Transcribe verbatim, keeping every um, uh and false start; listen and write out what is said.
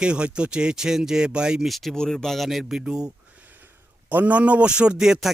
হয়তো চেয়েছেন যে ভাই মিষ্টি বড়ির বাগানের ভিডিও অন্যান্য বছর দিয়ে থাকি।